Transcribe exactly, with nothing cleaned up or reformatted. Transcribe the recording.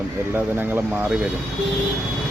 എല്ലാ ദിനങ്ങളും മാറി വരും.